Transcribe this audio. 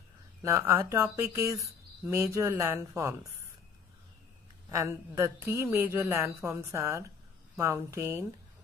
Now our topic is major landforms, and the three major landforms are mountain,